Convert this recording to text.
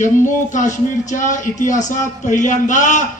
जम्मू काश्मीरच्या इतिहासात पहिल्यांदा.